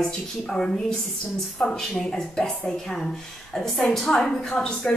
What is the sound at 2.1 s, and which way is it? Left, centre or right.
Speech, centre.